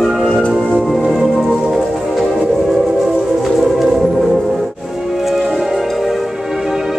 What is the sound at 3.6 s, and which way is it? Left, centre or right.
Music, centre.